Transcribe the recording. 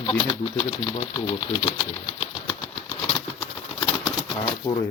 দিনে 2 থেকে 3 বার তো অবশ্যই করতে হবে। তারপরে।